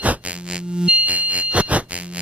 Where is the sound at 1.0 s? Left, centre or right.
Right.